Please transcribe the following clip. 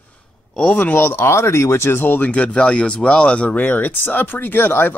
Ulvenwald Oddity, which is holding good value as well as a rare. It's pretty good.